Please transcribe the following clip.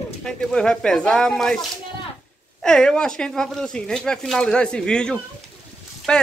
A gente depois vai pesar, mas... É, eu acho que a gente vai fazer o seguinte, a gente vai finalizar esse vídeo.